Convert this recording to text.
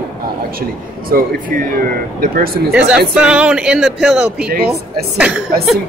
Actually. So if you the person is There's a phone in the pillow, people. There's a SIM.